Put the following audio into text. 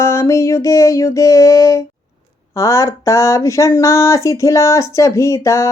యుగే యుగే. ఆర్తా విషణ్ణా శిథిలాశ్చ భీతా.